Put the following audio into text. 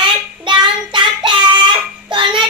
Dan Tate.